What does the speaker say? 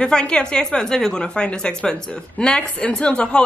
If you find KFC expensive, you're gonna find this expensive. Next, in terms of how